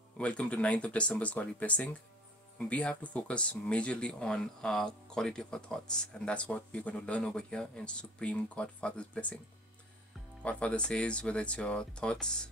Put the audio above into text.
Welcome to 9th of December's Godly Blessing. We have to focus majorly on our quality of our thoughts, and that's what we're going to learn over here in Supreme Godfather's Blessing. Godfather says whether it's your thoughts,